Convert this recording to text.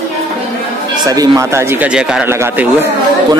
सभी माता जी का जयकारा लगाते हुए। पुनः।